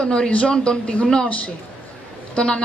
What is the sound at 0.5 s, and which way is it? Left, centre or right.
Speech, left.